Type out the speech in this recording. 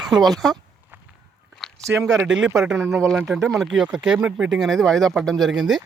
వల్ల సీఎం గారి ఢిల్లీ పర్యటన ఉండడం వల్ల ఏంటంటే మనకి ఈ యొక్క కేబినెట్ మీటింగ్ అనేది వాయిదా పడడం జరిగింది.